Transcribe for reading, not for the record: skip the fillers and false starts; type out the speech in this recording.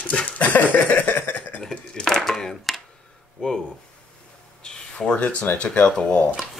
If I can. Whoa. 4 hits and I took out the wall.